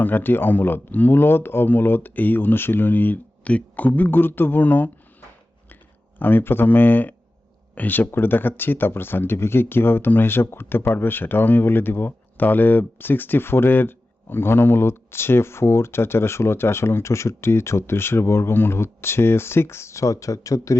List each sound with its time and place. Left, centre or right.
0.0 s speech: left
6.1 s speech: left